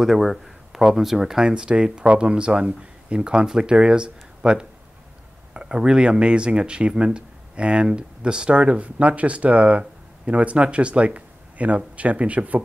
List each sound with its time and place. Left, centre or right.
0.0 s speech: centre; by 12.6 s right